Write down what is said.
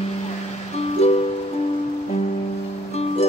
(no speech)